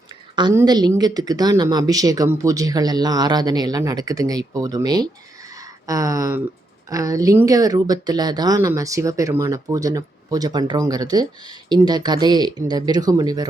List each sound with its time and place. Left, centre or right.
0.3 s speech: centre
5.5 s a sound: centre
6.9 s speech: centre